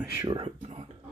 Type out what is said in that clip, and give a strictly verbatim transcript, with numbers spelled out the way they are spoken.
I sure hope not.